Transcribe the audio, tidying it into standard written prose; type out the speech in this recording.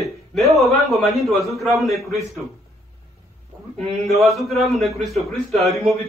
Naye bw'obanga omanyi nti wazuukiramu ne Kristo, nga wazuukiramu ne Kristo, Kristo ali mu.